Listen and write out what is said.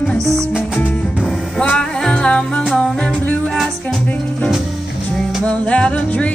Miss me while I'm alone and blue as can be. Dream a little dream.